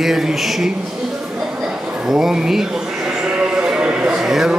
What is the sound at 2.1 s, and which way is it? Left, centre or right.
Speech, centre.